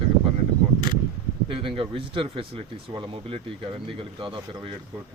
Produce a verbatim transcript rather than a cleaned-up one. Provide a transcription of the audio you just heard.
పన్నెండు కోట్లు. అదేవిధంగా విజిటర్ ఫెసిలిటీస్, వాళ్ళ మొబిలిటీకి అవన్నీ కలిపి దాదాపు ఇరవై ఏడు కోట్లు.